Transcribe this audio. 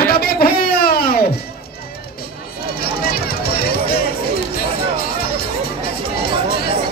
Acabou o curral!